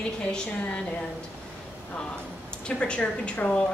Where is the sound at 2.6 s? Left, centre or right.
Centre.